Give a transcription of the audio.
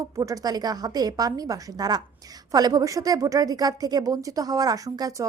Voter তালিকা হাতে পাননি বাসিন্দারা। ফলে ভবিষ্যতে ভোটাধিকার থেকে বঞ্চিত হওয়ার আশঙ্কায়।